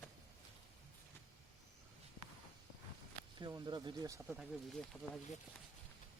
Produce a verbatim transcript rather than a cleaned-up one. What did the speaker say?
প্রিয় বন্ধুরা, ভিডিওর সাথে থাকবে, ভিডিওর সাথে থাকবে।